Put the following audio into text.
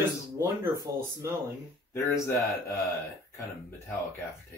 Just wonderful smelling. There is that kind of metallic aftertaste.